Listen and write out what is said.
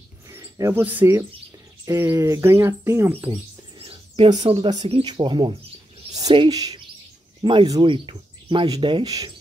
É você ganhar tempo pensando da seguinte forma, ó, 6 mais 8 mais 10.